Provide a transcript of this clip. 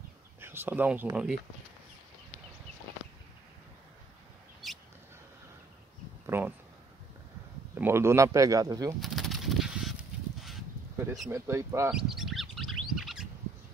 Deixa eu só dar um zoom ali. Pronto. Demolidor na pegada, viu? Oferecimento aí pra